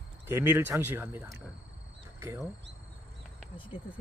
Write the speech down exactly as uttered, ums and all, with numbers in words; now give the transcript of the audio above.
대미를 장식합니다. 한번 볼게요. 맛있게 드세요.